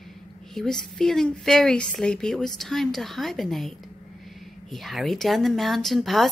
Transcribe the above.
He was feeling very sleepy. It was time to hibernate. He hurried down the mountain, past